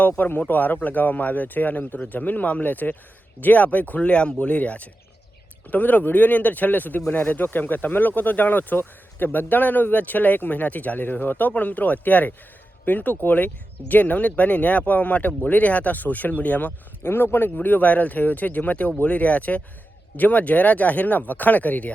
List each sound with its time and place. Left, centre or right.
0.2 s speech: left
17.0 s speech: left